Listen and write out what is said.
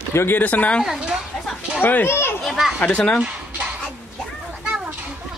Yogi ada senang? Hei, Iya, Pak. Ada senang? Ada.